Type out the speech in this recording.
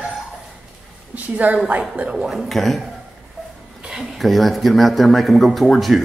She's our light little one. Okay. Okay, you have to get them out there and make them go towards you.